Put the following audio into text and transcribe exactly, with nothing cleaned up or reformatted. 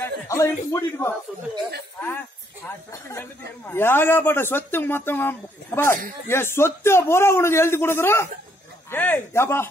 எல்லாம் இழுத்து மூடிட்டு போ. ஏகப்பட்ட சொத்து மொத்தம். அப்பா, என் சொத்து பூரா உனக்கு எழுதி கொடுக்குறோம். ஏப்பா.